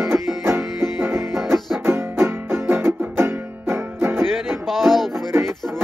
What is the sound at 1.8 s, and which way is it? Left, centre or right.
Music, right.